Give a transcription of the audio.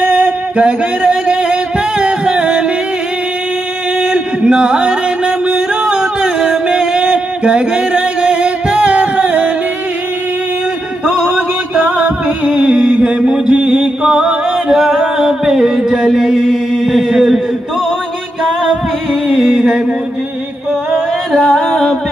कह रहे थे खलील, नार नमरूद में कह रहे थे खलील, तू ही काफी है मुझी को रब जलील, तू ही काफी है मुझी को रब।